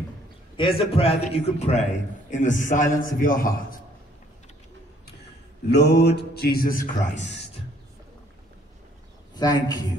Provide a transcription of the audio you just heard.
Here's a prayer that you can pray in the silence of your heart. Lord Jesus Christ, thank you.